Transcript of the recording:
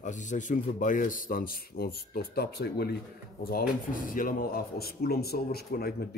As die seisoen verby is, dan ons tap sy olie, ons haal hom fisies heeltemal af, ons spoel hom silwerskoon uit met.